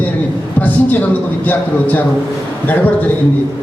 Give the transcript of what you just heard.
ప్రశ్నించేందుకు విద్యార్థులు వచ్చారు. గడబడి జరిగింది.